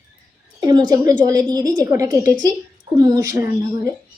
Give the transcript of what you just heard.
এই মোচাগুলো জলে দিয়ে দিই, যে কটা কেটেছি, খুব মশা রান্নাঘরে।